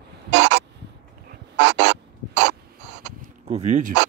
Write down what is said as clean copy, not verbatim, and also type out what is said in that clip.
Covid.